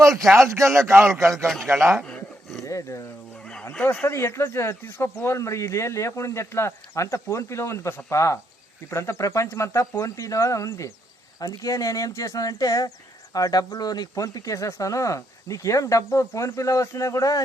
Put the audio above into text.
Charge కల్లా కావాలి కదా కంచుకలా. లేదు, అంత వస్తుంది, ఎట్లా తీసుకోపోవాలి మరి? ఇది లేకుండా ఎట్లా? అంత ఫోన్ పేలో ఉంది బసప్ప. ఇప్పుడంతా ప్రపంచం అంతా ఫోన్ పేలో ఉంది. అందుకే నేనేం చేసినానంటే ఆ డబ్బులు నీకు ఫోన్ పే చేసేస్తాను. నీకేం డబ్బు ఫోన్ పేలో వస్తున్నా కూడా.